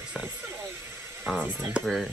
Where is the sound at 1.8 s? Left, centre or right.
Centre.